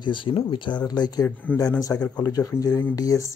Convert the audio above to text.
Which are like Dayananda Sagar College of Engineering, DSC.